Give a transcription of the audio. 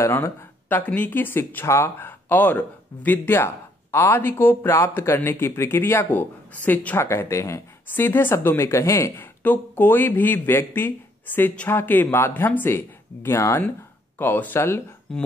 तकनीकी शिक्षा और विद्या आदि को प्राप्त करने की प्रक्रिया को शिक्षा कहते हैं। सीधे शब्दों में कहें तो कोई भी व्यक्ति शिक्षा के माध्यम से ज्ञान, कौशल,